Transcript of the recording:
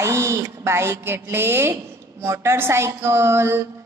Bike એટલે motorcycle.